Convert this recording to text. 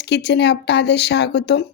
কিচেনে আপনাদের স্বাগতম।